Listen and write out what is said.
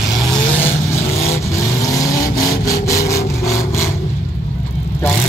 Chọn.